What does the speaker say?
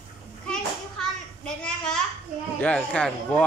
Can you count the number? Yeah, can.